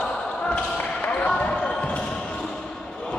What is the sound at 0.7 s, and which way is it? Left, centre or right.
Basketball bounce, left.